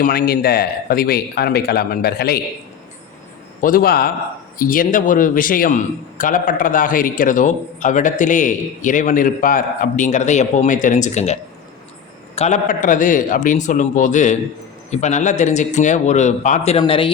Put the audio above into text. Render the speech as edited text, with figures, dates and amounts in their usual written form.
வணங்கி இந்த பதிவை ஆரம்பிக்கலாம் நண்பர்களே. பொதுவாக எந்த ஒரு விஷயம் களப்பற்றதாக இருக்கிறதோ அவ்விடத்திலே இறைவன் இருப்பார் அப்படிங்கிறத எப்போவுமே தெரிஞ்சுக்குங்க. களப்பற்றது அப்படின்னு சொல்லும்போது இப்போ நல்லா தெரிஞ்சுக்குங்க, ஒரு பாத்திரம் நிறைய